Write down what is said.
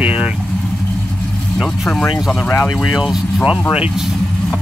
No trim rings on the rally wheels, drum brakes.